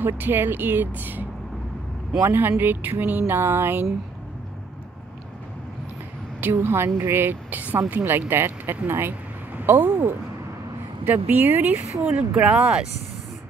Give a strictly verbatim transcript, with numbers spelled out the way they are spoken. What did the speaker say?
Hotel is one hundred twenty-nine, two hundred, something like that at night. Oh, the beautiful grass.